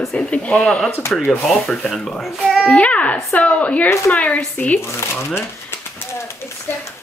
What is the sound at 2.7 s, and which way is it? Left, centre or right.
A woman's voice, left.